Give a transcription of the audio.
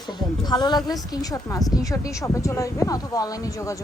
ভালো লাগলে স্ক্রিনশট দিয়ে শপে চলে আসবেন অথবা অনলাইনে যোগাযোগ।